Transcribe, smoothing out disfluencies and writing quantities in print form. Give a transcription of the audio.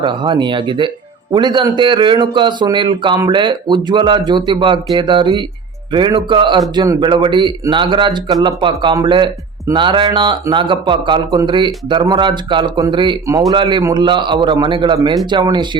ಹಾನಿಯಾಗಿದೆ. ಉಳಿದಂತೆ ರೇಣುಕಾ ಸುನಿಲ್ ಕಾಂಬ್ಳೆ, ಉಜ್ವಲ ಜ್ಯೋತಿಬಾ ಕೇದಾರಿ, ರೇಣುಕಾ ಅರ್ಜುನ್ ಬೆಳವಡಿ, ನಾಗರಾಜ್ ಕಲ್ಲಪ್ಪ ಕಾಂಬ್ಳೆ, ನಾರಾಯಣ ನಾಗಪ್ಪ ಕಾಲ್ಕುಂದ್ರಿ, ಧರ್ಮರಾಜ್ ಕಾಲ್ಕುಂದ್ರಿ, ಮೌಲಾಲಿ ಮುಲ್ಲಾ ಅವರ ಮನೆಗಳ ಮೇಲ್ಛಾವಣಿ.